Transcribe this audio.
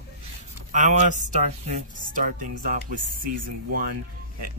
I want to start things off with season 1.